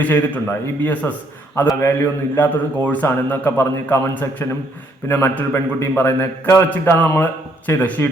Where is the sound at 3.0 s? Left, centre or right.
Left.